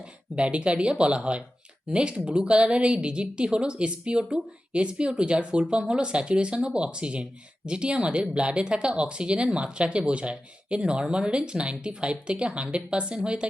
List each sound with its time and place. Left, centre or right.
0.3 s speech: right